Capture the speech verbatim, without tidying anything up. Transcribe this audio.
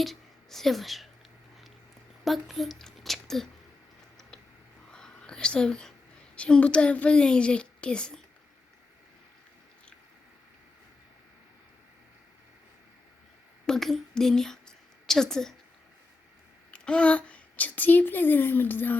Sıfır. Bakın çıktı. Arkadaşlar bakın. Şimdi bu tarafa deneyecek kesin. Bakın deniyor. Çatı. Aa, çatıyı bile denemedi daha.